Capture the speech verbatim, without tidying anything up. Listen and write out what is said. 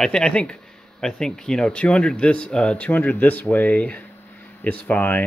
I think I think I think you know two hundred this uh, two hundred this way is fine.